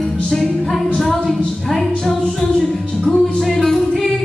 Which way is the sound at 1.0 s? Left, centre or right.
Centre.